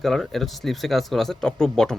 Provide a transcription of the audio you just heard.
Colour, এটা হচ্ছে স্লিভসে কাজ করা আছে, top to bottom.